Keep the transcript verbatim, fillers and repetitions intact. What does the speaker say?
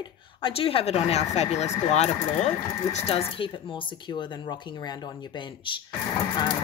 I do have it on our fabulous glider board, which does keep it more secure than rocking around on your bench. Um,